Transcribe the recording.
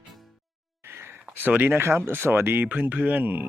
สวัสดีนะครับ สวัสดีเพื่อน